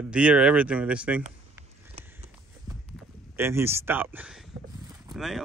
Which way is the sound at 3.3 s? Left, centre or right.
Centre.